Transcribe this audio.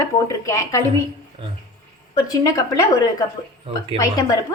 போட்டிருக்கேன். கழுவி ஒரு சின்ன கப்பில் ஒரு கப்பு பைத்தம்பருப்பு.